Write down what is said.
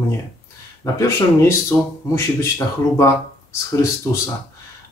Mnie. Na pierwszym miejscu musi być ta chluba z Chrystusa.